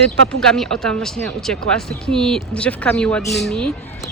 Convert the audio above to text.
Papugami, o tam właśnie uciekła, z takimi drzewkami ładnymi.